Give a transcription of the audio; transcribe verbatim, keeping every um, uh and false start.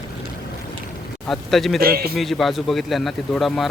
आत्ता जी मित्रांनो तुम्ही जी बाजू बघितल्या ना, ती दोडामार्ग.